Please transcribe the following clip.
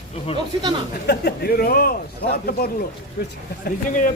మీరు స్వార్థపరులు నిజంగా.